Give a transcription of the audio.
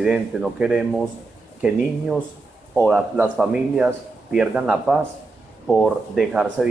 No queremos que niños o las familias pierdan la paz por dejarse.